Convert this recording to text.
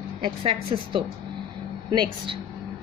X యాక్సిస్తో. Next.